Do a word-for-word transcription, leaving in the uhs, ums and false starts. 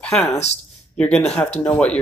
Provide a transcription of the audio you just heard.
Past, you're gonna have to know what your